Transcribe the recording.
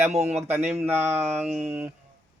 Mong magtanim ng